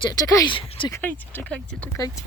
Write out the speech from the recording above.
Czekajcie, czekajcie, czekajcie, czekajcie.